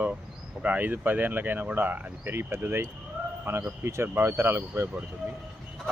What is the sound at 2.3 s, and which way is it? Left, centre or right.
Speech, right.